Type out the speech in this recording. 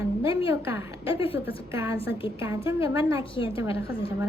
ได้มีโอกาสได้ไปฝึกประสบการณ์สังเกตการณ์ที่โรงเรียนบ้านนาเคียนจังหวัดนครศรีธรรม